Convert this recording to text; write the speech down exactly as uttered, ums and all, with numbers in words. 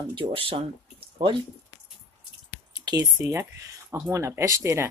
Gyorsan, hogy készüljek a holnap estére.